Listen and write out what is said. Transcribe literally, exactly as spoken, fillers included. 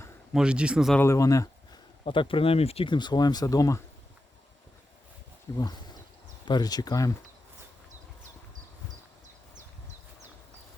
Може, дійсно зараз ливане. А так принаймні втікнемо, сховаємося вдома. Типа перечекаємо.